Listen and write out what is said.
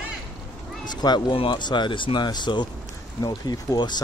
It's quite warm outside, it's nice, so you know, people are